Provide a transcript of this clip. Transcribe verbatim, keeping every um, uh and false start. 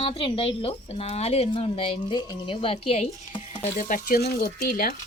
മാത്രമേ ഉണ്ടായിട്ടുള്ളൂ. ഇപ്പം നാല് എണ്ണം ഉണ്ടായിട്ടുണ്ട്. എങ്ങനെയോ ബാക്കിയായി. അത് പക്ഷിയൊന്നും കൊത്തിയില്ല.